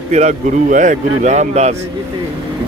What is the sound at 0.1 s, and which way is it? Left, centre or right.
Speech, right.